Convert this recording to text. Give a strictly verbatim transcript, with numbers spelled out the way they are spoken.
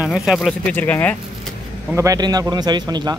News பேப்பரில் சுற்றி வச்சுருக்காங்க. உங்கள் பேட்டரி இருந்தால் கொடுங்க, சர்வீஸ் பண்ணிக்கலாம்.